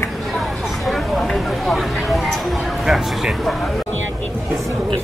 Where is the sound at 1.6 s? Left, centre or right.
Centre.